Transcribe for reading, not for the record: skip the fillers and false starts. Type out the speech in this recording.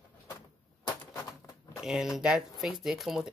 And that face did come with